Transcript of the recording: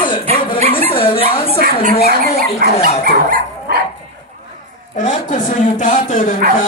Proprio per la bellezza dell'alleanza fra l'uomo e il creato. Rocco fu aiutato da un cane.